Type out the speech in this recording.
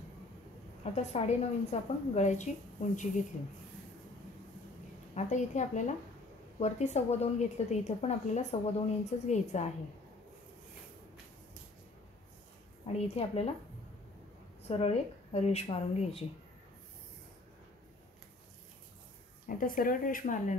आता 9.5 इंच आपण गळ्याची उंची घेतली. आता इथे आपल्याला वरती 2.25 घेतलं तर इथं पण आपल्याला 2.25 इंचच घ्यायचं आहे. आणि इथे आपल्याला सरळ एक रेष मारून घ्यायची. आता सरळ रेष मारल्यानंतर.